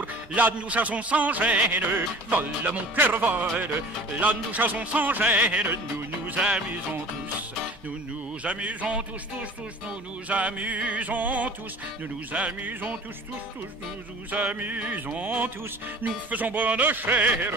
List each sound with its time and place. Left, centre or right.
0.0 s music: right
8.5 s music: right
14.3 s music: right